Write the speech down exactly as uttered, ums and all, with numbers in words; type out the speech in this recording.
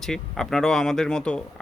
আপনারাও আমাদের মতো।